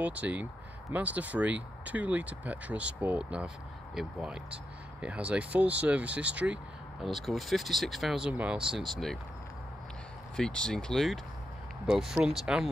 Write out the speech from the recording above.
2014 Mazda 3 2-litre petrol SportNav in white. It has a full service history and has covered 56,000 miles since new. Features include both front and